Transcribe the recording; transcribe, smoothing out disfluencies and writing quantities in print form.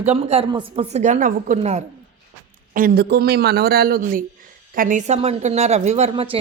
దుర్గమ్మ గారు ముసిముసిగా నవ్వుకున్నారు. ఎందుకు, మీ మనవరాలు ఉంది కనీసం అంటున్న రవివర్మ.